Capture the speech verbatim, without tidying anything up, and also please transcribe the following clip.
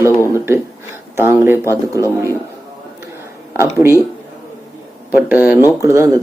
செலவை வந்துட்டு தாங்களே பார்த்துக்கொள்ள முடியும். அப்படிப்பட்ட நோக்கில் தான் இந்த.